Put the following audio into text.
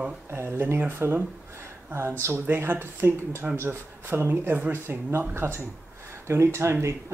Linear film, and so they had to think in terms of filming everything, not cutting. The only time they